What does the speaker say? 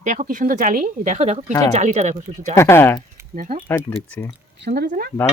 দেখো কি সুন্দর জালি, দেখো দেখো পিঠের জালিটা দেখো শুধু, দেখো তাই তো দেখছি, সুন্দর হয়েছে না?